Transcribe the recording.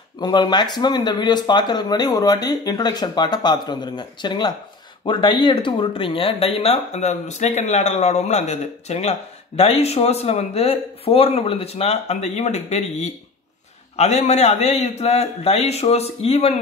உங்களுக்கு மேக்ஸிமம் இந்த வீடியோஸ் பார்க்கறதுக்கு முன்னாடி ஒரு வாட்டி இன்ட்ரடக்ஷன் பார்ட்டை பார்த்துட்டு வந்துருங்க, சரிங்களா? ஒரு டை எடுத்து உருட்டுறீங்க. டைனா அந்த snake and ladder விளாடுவோம்ல அந்த இது, சரிங்களா? டை ஷோஸில் வந்து 4ன்னு விழுந்துச்சுன்னா அந்த ஈவெண்ட்டுக்கு பேர் இ. அதே மாதிரி அதே இதில் tie shows even.